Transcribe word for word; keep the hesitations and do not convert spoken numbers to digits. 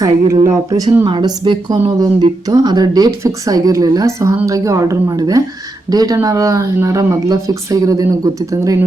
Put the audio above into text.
ಆಗಿರಲಿಲ್ಲ. ಆಪ್ರೇಷನ್ ಮಾಡಿಸ್ಬೇಕು ಅನ್ನೋದೊಂದಿತ್ತು, ಅದರ ಡೇಟ್ ಫಿಕ್ಸ್ ಆಗಿರಲಿಲ್ಲ. ಸೊ ಹಾಗಾಗಿ ಆರ್ಡರ್ ಮಾಡಿದೆ. ಡೇಟ್ ಏನಾರ ಏನಾರ ಮೊದಲ ಫಿಕ್ಸ್ ಆಗಿರೋದೇನೋ ಗೊತ್ತಿತ್ತಂದ್ರೆ ಇನ್ನೂ.